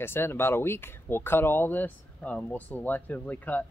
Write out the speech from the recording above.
I said, in about a week, we'll cut all this. We'll selectively cut.